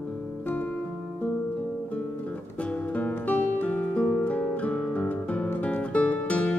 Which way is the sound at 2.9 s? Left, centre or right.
Left.